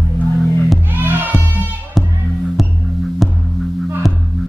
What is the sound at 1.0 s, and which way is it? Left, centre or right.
Music, right.